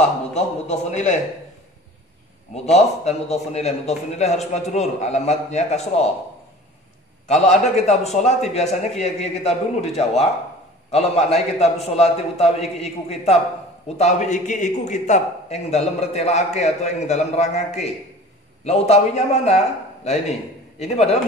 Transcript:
Mudhaf, mudhafun ilaih. Mudhaf dan mudhafun ilaih. Mudhafun ilaih harus majrur, alamatnya kasroh. Kalau ada kitab sholati, biasanya kiai-kiai kita dulu di Jawa, kalau maknai kitab sholati utawi iki iku kitab, utawi iki iku kitab yang dalam retelake atau yang dalam nerangake. Lah utawinya mana? Lah ini padahal.